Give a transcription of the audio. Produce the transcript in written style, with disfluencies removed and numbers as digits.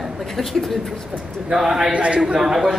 I gotta keep it in perspective. No, I wasn't.